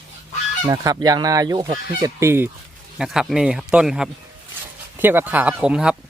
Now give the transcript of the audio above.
นะครับยางนาอายุ6-7 ปีนะครับนี่ครับต้นครับ เทียบกับขาผมนะครับ